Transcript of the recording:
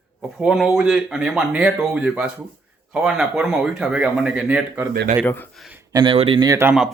Phone હોવું જોઈએ અને એમાં નેટ હોવું જોઈએ પાછું. સવારના પોરમાં ઉઠ્યા ભેગા મને કે નેટ કરી દે ડાયરેક્ટ. એને વળી નેટ આમાં.